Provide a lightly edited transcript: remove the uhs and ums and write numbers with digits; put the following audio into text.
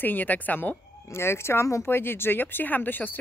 Tak samo. Chciałam wam powiedzieć, że ja przyjechałam do siostry.